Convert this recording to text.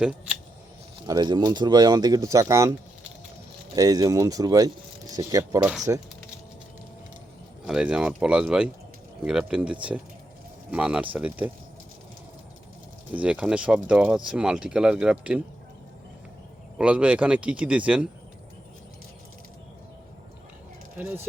আর এই যে মনসুর ভাই আমার দিকে একটু চাকান। এই যে মনসুর ভাই, সে ক্যাপ পরাচ্ছে। আর এই যে আমার পলাশ ভাই গ্রাফটিন দিচ্ছে মা নার্সারিতে। এই যে এখানে সব দেওয়া হচ্ছে মাল্টি কালার গ্রাফটিন। পলাশ ভাই, এখানে কি কি দিয়েছেন?